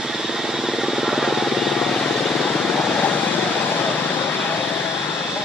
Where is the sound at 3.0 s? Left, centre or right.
Left.